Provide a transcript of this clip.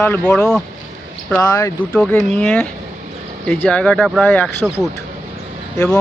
বড়, প্রায় দুটোকে নিয়ে এই জায়গাটা প্রায় 100 ফুট এবং।